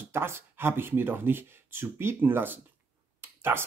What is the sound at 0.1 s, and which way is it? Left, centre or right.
Speech, right.